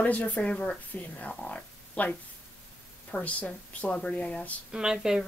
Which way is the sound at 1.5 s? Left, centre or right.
Left.